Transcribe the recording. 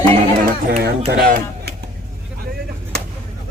ಮಧ್ಯೆ ಅಂತರ.